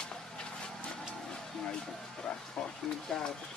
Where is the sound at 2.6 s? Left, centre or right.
Left.